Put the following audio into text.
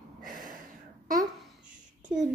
F to.